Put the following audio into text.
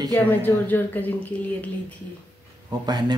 क्या मैं जोर जोर कर इनके लिए ली थी। वो पहनने।